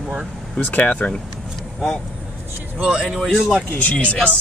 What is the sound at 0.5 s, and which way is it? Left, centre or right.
Speech, left.